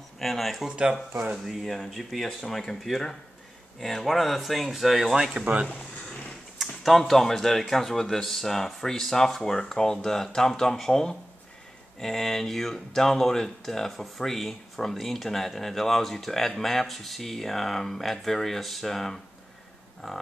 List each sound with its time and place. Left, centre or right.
0.2 s speech: centre
0.7 s speech: centre
1.3 s speech: centre; by 5.7 s right
6.6 s computer keyboard: centre
7.0 s speech: centre